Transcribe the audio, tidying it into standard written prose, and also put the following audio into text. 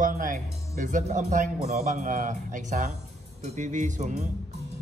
Quang này được dẫn âm thanh của nó bằng ánh sáng từ tivi xuống.